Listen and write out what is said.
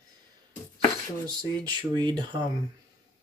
Sausage with ham.